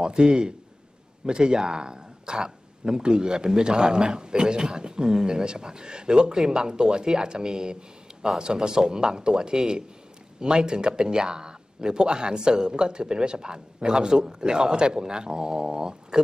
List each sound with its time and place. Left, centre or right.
0.0 s a man's voice: right
3.8 s speech: centre